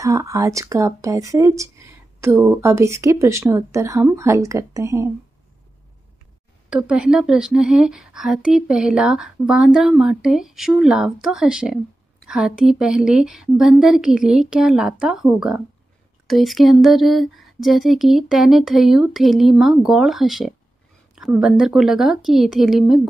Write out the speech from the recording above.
था आज का पैसेज। तो अब इसके प्रश्न उत्तर हम हल करते हैं। तो पहला प्रश्न है, હાથી પહેલા વાંદરા માટે શું લાવતો હશે? हाथी पहले बंदर के लिए क्या लाता होगा? तो इसके अंदर जैसे कि તેને થયું થેલીમાં ગોળ હશે। बंदर को लगा कि थैली में।